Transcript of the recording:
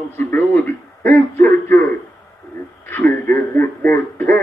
Responsibility. Who said that? I'll kill them with my power.